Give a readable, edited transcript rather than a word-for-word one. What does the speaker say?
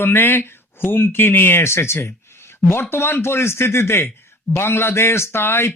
জন্য হুমকি নিয়ে এসেছে। বর্তমান পরিস্থিতিতে বাংলাদেশ তাই।